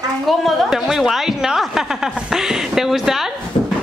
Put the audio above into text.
Cómodo. Son muy guays, ¿no? ¿Te gustan?